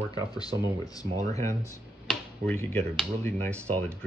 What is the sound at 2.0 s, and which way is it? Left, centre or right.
Speech, centre.